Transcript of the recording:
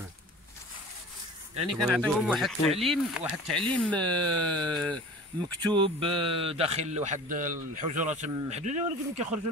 يعني كنعطيهم واحد التعليم مكتوب داخل واحد الحجرات محدودة، ولكن كيخرجوا.